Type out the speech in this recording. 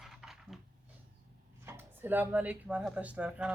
Selamünaleyküm arkadaşlar.